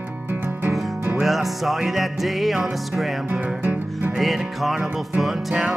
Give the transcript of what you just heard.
Well, I saw you that day on the Scrambler in a carnival fun town.